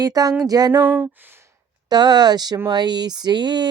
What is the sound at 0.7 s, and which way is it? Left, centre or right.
Speech, right.